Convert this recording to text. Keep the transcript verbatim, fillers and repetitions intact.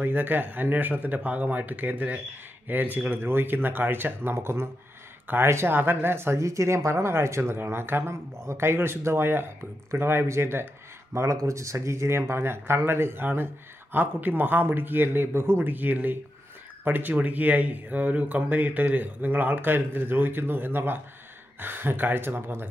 അപ്പോൾ ഇതൊക്കെ അന്വേഷണത്തിന്റെ ഭാഗമായിട്ട് കേന്ദ്ര ഏജൻസികൾ ദ്രോഹിക്കുന്ന കാഴ്ച നമുക്കൊന്ന് കാഴ്ച അതല്ല, സജി ചെറിയാൻ പറയണ കാഴ്ച ഒന്ന് കാണാം. കാരണം കൈകൾ ശുദ്ധമായ പിണറായി വിജയന്റെ മകളെക്കുറിച്ച് സജി ചെറിയാൻ പറഞ്ഞ തള്ളൽ ആണ്. ആ കുട്ടി മഹാമിടുക്കിയല്ലേ, ബഹുമിടുക്കിയല്ലേ, പഠിച്ച് മിടുക്കിയായി ഒരു കമ്പനി ഇട്ടതിൽ നിങ്ങൾ ആൾക്കാർ എന്തിന് ദ്രോഹിക്കുന്നു എന്നുള്ള കാഴ്ച നമുക്കൊന്ന്.